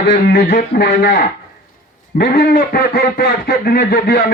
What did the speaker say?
নিযুত ময়না, বিভিন্ন প্রকল্প আজকের দিনে যদি আমি।